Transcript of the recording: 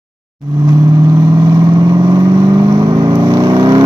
(no speech)